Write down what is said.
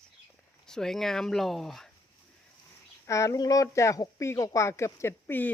สวยงามหล่อ ลุงโลดจะ6 ปีกว่าๆเกือบ7 ปี